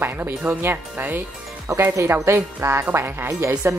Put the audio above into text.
Bạn nó bị thương nha. Đấy. Ok, thì đầu tiên là các bạn hãy vệ sinh.